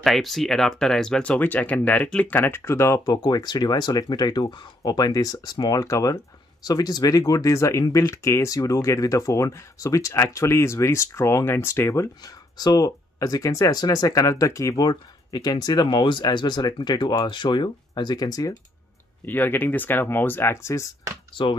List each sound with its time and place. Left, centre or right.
0.0 s speech: centre
1.4 s speech: left
3.0 s speech: left
12.2 s speech: left
16.0 s speech: left
16.3 s speech: left
19.2 s speech: left